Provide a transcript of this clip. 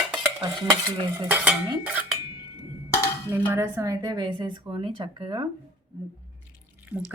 పచ్చిమిర్చి వేసేసుకొని నిమ్మరసం అయితే వేసేసుకొని చక్కగా ముక్క.